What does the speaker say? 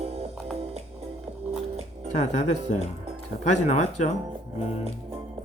자, 다 됐어요. 자, 팥이 나왔죠?